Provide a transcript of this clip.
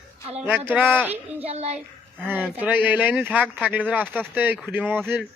যাক, ইনশাল্লাহ। হ্যাঁ, তোরা এই লাইনে থাকলে তোরা আস্তে আস্তে এই খুঁটি মৌমাছির।